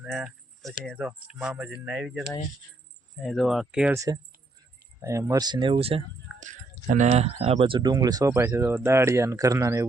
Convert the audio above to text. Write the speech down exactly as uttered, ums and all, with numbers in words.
અને પછી અહીંયા જો મામાજીને આવી ગયા અહીંયા. અહીંયા જો આ કેળ છે, અહીંયા મરચી ને એવું છે, અને આ બાજુ ડુંગળી સોંપાય છે. તો દાળિયા અને ઘરના ને એવું.